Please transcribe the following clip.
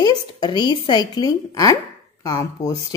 Waste recycling and composting.